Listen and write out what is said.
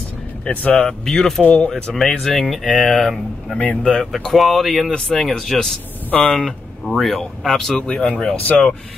It's beautiful, it's amazing, and I mean, the quality in this thing is just unreal, absolutely unreal. So